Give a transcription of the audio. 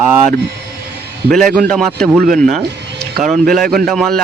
আর bell আইকনটা মারতে ভুলবেন না, কারণ বেল আইকনটা মারলে।